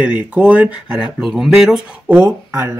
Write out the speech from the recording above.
De COEN, a los bomberos o a